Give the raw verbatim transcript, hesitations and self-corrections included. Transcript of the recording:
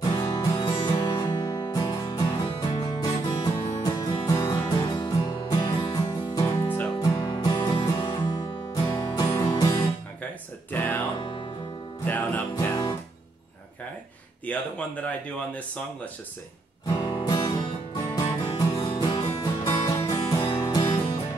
So, okay, so down, down, up, down. Okay. The other one that I do on this song, let's just see.